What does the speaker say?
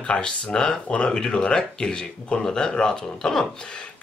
Karşısına ona ödül olarak gelecek. Bu konuda da rahat olun, tamam mı?